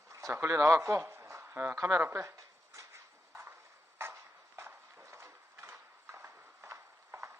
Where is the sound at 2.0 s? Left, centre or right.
Right.